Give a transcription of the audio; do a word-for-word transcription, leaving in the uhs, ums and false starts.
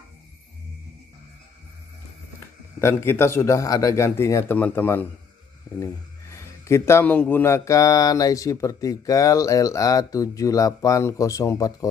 Dan kita sudah ada gantinya teman-teman. Ini kita menggunakan I C vertikal L A tujuh delapan nol empat